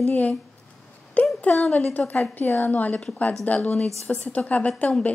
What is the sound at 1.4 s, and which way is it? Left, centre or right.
A woman's voice, left.